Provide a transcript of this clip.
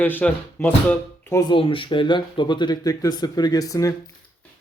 Arkadaşlar, masa toz olmuş beyler. Robotik elektrik süpürgesini.